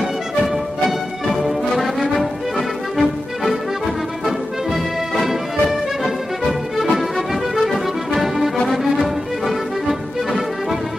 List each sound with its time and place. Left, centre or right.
0.8 s music: centre
5.2 s music: centre